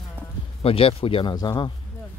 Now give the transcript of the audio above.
A Jeff ugyanaz, aha.